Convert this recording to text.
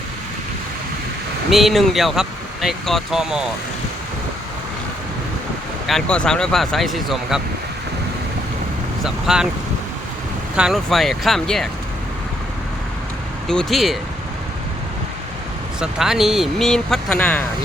มีหนึ่งเดียวครับในกทม การก่อสร้างรถไฟฟ้าสายสีส้มครับ สะพาน ทางรถไฟข้ามแยก อยู่ที่ สถานีมีนพัฒนา